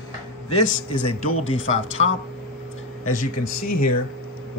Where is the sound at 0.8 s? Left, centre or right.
Left.